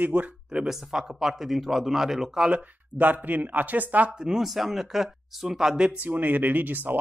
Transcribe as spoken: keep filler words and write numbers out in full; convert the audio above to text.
Sigur, trebuie să facă parte dintr-o adunare locală, dar prin acest act nu înseamnă că sunt adepții unei religii sau